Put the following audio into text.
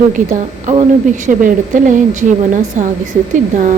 ಅವನು ಭಿಕ್ಷೆ ಬೇಡುತ್ತಲೇ ಜೀವನ ಸಾಗಿಸುತ್ತಿದ್ದ.